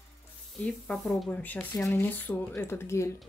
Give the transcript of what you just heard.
И попробуем. Сейчас я нанесу этот гель.